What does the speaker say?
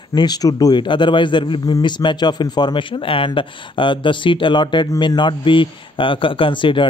needs to do it. Otherwise there will be mismatch of information and the seat allotted may not be considered.